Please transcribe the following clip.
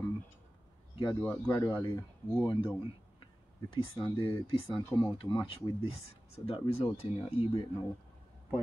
Gradually worn down. The piston come out to match with this, so that result in your e-brake now.